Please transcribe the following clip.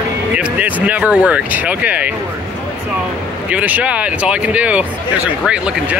If it's never worked, okay. So give it a shot. It's all I can do. There's some great looking jet.